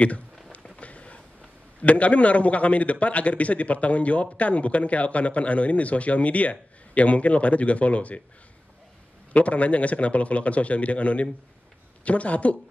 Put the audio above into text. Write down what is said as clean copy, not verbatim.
Gitu. Dan kami menaruh muka kami di depan agar bisa dipertanggungjawabkan, bukan kayak akun-akun anonim di sosial media yang mungkin lo pada juga follow sih. Lo pernah nanya nggak sih kenapa lo follow akun sosial media yang anonim? Cuman satu.